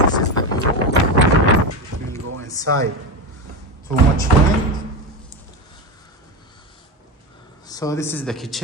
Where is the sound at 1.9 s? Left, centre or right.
Right.